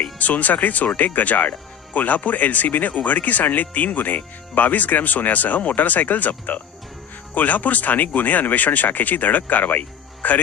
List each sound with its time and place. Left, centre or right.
0.2 s speech: left
2.9 s speech: left